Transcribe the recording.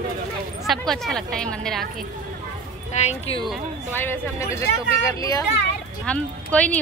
सबको अच्छा लगता है ये मंदिर आके। Thank you. तुम्हारी वजह से हमने विजिट तो भी कर लिया। हम कोई नहीं।